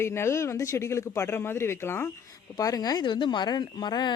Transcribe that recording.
நிழல் வந்து செடிகளுக்கு படுற மாதிரி வைக்கலாம். இப்போ பாருங்கள், இது வந்து மர